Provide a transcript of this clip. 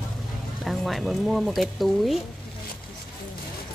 Bà ngoại muốn mua một cái túi.